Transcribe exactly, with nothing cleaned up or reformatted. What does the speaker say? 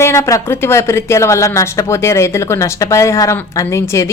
ఏదైనా ప్రకృతి వైపరీత్యాల వల్ల నష్టపోతే రైతులకు నష్టపరిహారం అందించేది.